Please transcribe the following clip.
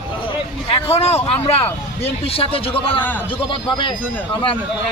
এখনও আমরা বিএনপির সাথে যুগপৎভাবে আমরা।